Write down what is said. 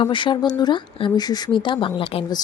নমস্কার বন্ধুরা, আমি সুস্মিতা, বাংলা ক্যানভাস।